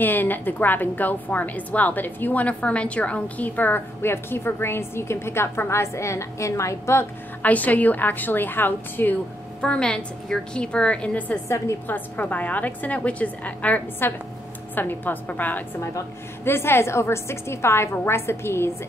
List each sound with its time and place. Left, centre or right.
0.0 s a woman's voice: left
7.4 s a woman's voice: left
9.6 s a woman's voice: centre
11.4 s a woman's voice: left
11.9 s a woman's voice: left
16.4 s a woman's voice: left